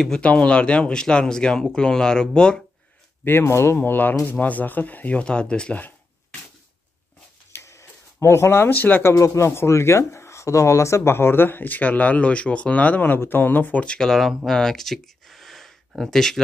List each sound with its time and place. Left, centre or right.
0.2 s speech: left
3.4 s speech: left
3.7 s speech: left
5.2 s speech: left
7.6 s a sound: left
8.6 s speech: left
9.0 s speech: left
13.7 s speech: centre
14.4 s a sound: centre
16.0 s speech: centre